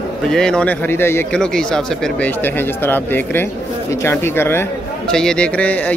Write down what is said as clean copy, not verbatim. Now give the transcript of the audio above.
तो ये इन्होंने ख़रीदा है, ये किलो के हिसाब से फिर बेचते हैं, जिस तरह आप देख रहे हैं ये चांटी कर रहे हैं। अच्छा ये देख रहे हैं।